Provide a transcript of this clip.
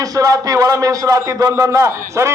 ಮೀಸಲಾತಿ, ಒಳ ಮೀಸಲಾತಿ ದ್ವಂದ್ವನ್ನ ಸರಿ.